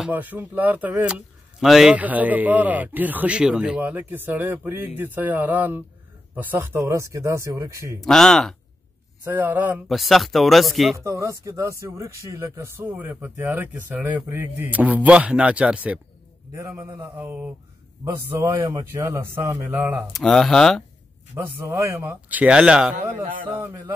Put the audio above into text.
ماشوم پلار ته ویل، ای های، ډېر ښه شعرونه. دیواله کې سړی پرېږدي، څه یاران په سخته ورځ کې داسې ورک شي. څه یاران په سخته ورځ کې، سخته ورځ کې داسې ورک شي لکه سوری په تیاره کې سړی پرېږدي. واه ناچار صاحب، ډېره مننه. او بس زه وایم چې هله ساه مې لاړه. بس زه وایم چې هله ساه مې.